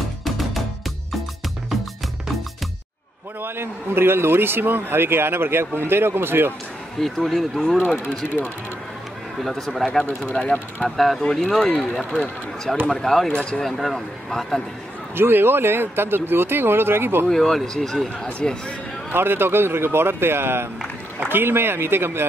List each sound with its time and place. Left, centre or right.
3.4 s a man's voice: right
7.0 s speech: centre
9.4 s speech: centre
10.2 s speech: left
11.0 s speech: centre
15.1 s a man's voice: right
17.3 s speech: centre
19.1 s a man's voice: right